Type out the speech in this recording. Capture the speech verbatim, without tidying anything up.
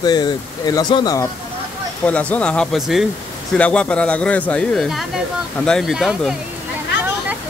De, en la zona, va. Por la zona, ajá, pues sí. Si la guapa era la gruesa ahí, ve. Andaba invitando.